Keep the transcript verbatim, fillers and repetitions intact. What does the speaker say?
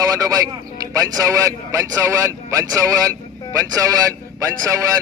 रुपये, पंचावन्न, पंचावन्न, पंचावन्न, पंचावन्न, पंचावन्न.